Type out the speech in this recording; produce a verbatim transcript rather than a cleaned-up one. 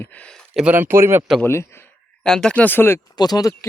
এবার আমি পরিমাপটা বলি। অ্যানথ্রাকনোস হলে প্রথমত।